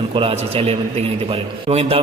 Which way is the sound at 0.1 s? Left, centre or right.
Right.